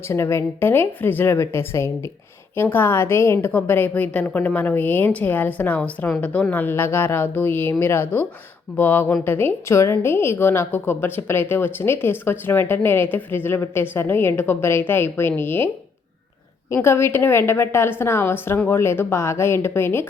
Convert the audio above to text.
వచ్చిన వెంటనే ఫ్రిడ్జ్లో పెట్టేసేయండి. ఇంకా అదే ఎండు కొబ్బరి అయిపోయింది అనుకోండి, మనం ఏం చేయాల్సిన అవసరం ఉండదు, నల్లగా రాదు, ఏమీ రాదు, బాగుంటుంది. చూడండి, ఇగో నాకు కొబ్బరి చిప్పలు అయితే వచ్చినాయి. తీసుకొచ్చిన వెంటనే నేనైతే ఫ్రిడ్జ్లో పెట్టేశాను. ఎండు కొబ్బరి అయితే అయిపోయినాయి. ఇంకా వీటిని ఎండబెట్టాల్సిన అవసరం కూడా లేదు, బాగా ఎండిపోయినాయి.